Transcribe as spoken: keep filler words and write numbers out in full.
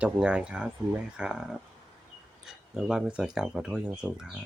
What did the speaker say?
จบงานครับคุณแม่ครับ แล้วว่าไม่สวยกราบขอโทษอย่างสูงครับ